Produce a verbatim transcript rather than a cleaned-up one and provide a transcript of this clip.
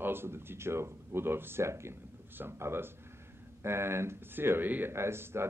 Also the teacher of Rudolf Serkin and of some others. And theory, I studied.